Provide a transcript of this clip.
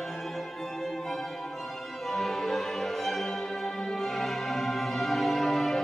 (no speech)